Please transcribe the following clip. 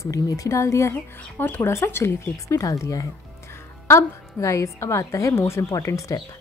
कसूरी मेथी डाल दिया है और थोड़ा सा चिली फ्लेक्स भी डाल दिया है। अब गाइस, अब आता है most important step.